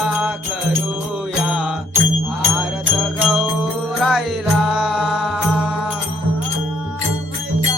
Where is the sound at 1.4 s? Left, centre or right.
Centre.